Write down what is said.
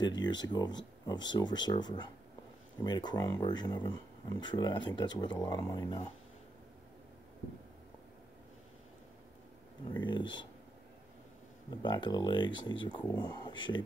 Did years ago of Silver Surfer. They made a chrome version of him. I'm sure that I think that's worth a lot of money now. There he is. The back of the legs. These are cool shape.